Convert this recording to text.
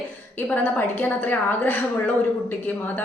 ഈ പറയുന്ന പഠിക്കാൻ അത്രയും ആഗ്രഹമുള്ള ഒരു കുട്ടിക്ക്.